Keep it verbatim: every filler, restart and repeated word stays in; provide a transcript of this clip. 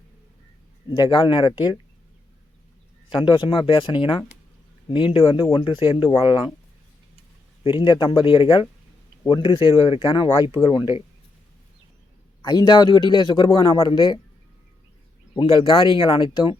இந்த கால நேரத்தில் சந்தோஷமாக பேசுனீங்கன்னா மீண்டு வந்து ஒன்று சேர்ந்து வாழலாம். பிரிந்த தம்பதியர்கள் ஒன்று சேர்வதற்கான வாய்ப்புகள் உண்டு. ஐந்தாவது வீட்டிலே சுக்கிர பகவான் அமர்ந்து உங்கள் காரியங்கள் அனைத்தும்.